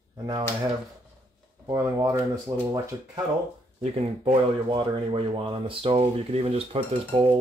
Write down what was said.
And now I have boiling water in this little electric kettle. You can boil your water any way you want on the stove. You could even just put this bowl